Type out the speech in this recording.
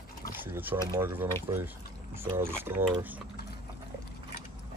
You see the chop markers on her face, besides the scars.